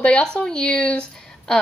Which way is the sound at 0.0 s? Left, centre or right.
Centre.